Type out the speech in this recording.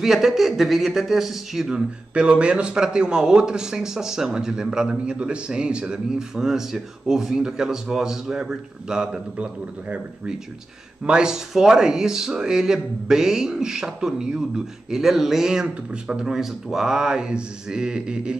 Deveria até ter assistido, pelo menos para ter uma outra sensação, a de lembrar da minha adolescência, da minha infância, ouvindo aquelas vozes do Herbert, da dubladora do Herbert Richers. Mas fora isso, ele é bem chatonildo, ele é lento para os padrões atuais, ele